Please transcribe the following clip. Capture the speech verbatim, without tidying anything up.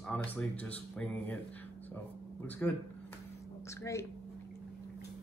Honestly, just winging it. So, looks good. Looks great.